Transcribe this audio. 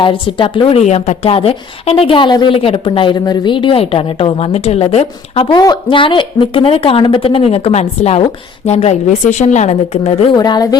വിചാരിച്ചിട്ട് അപ്ലോഡ് ചെയ്യാൻ പറ്റാതെ എന്റെ ഗാലറിയിൽ കിടപ്പുണ്ടായിരുന്ന ഒരു വീഡിയോ ആയിട്ടാണ് കേട്ടോ വന്നിട്ടുള്ളത്. അപ്പോൾ ഞാൻ നിൽക്കുന്നത് കാണുമ്പോൾ തന്നെ നിങ്ങൾക്ക് മനസ്സിലാവും ഞാൻ റെയിൽവേ സ്റ്റേഷനിലാണ് നിൽക്കുന്നത്. ഒരാളെ